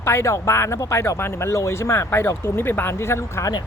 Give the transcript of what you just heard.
ไปดอกบานนะพอไปดอกบานเนี่ยมันโรยใช่ไหมไปดอกตูมนี่ไปบานที่ท่านลูกค้าเนี่ย